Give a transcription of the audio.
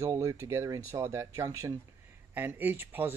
All looped together inside that junction, and each positive.